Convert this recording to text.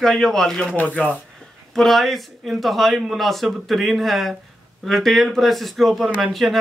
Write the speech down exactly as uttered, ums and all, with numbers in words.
का ये वॉल्यूम होगा। प्राइस इंतहाई मुनासिब तरीन है, रिटेल प्राइस इसके ऊपर मेंशन है।